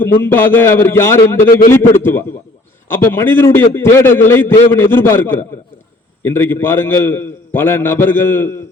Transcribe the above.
முன்பாக அவர் யார் என்பதை வெளிப்படுத்துவார். அப்ப மனிதனுடைய தேடல்களை தேவன் எதிர்பார்க்கிறார். இன்றைக்கு பாருங்கள், பல நபர்கள்